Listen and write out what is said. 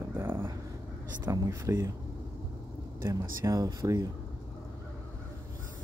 Está muy frío, demasiado frío.